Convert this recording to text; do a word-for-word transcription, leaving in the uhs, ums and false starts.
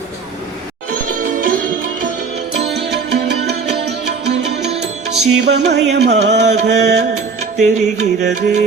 சிவமயமாக தெரிகிறது.